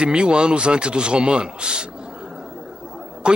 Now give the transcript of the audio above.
1000 anos antes dos romanos.